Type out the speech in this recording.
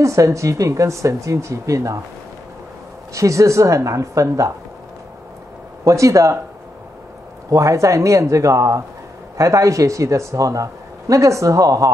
神疾病跟神经疾病呢，其实是很难分的。我记得我还在念这个台大医学系的时候呢，那个时候。